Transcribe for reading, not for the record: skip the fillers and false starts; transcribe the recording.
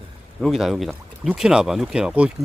여기다, 여기다. 누키나봐, 누키나. 그.